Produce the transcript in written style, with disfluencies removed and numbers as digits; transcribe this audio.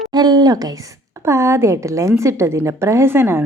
Hello guys, അപ്പോൾ ആദ്യമായിട്ട് lens ഇട്ടതിന്റെ പ്രഹസനാണ്.